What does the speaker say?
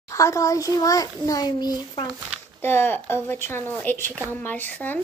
Hi guys, you might know me from the other channel, It's Your Girl Madison.